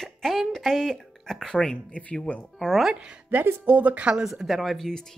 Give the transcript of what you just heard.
And a cream, if you will. All right, that is all the colors that I've used here.